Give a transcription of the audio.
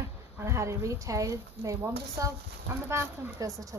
And I had to retile my windowsill on the bathroom because it had